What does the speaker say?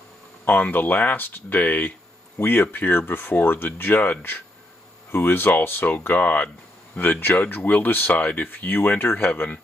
On the last day, we appear before the judge, who is also God. The judge will decide if you enter heaven.